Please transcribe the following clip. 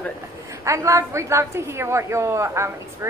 And we'd love to hear what your experience.